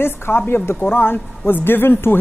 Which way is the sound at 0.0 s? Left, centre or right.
Left.